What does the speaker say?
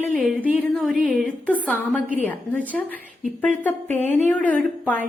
എഴുതിയിരുന്ന ഒരു എഴുത്ത് സാമഗ്രിയാ. എന്ന് വെച്ചാൽ ഇപ്പോഴത്തെ പേനയുടെ ഒരു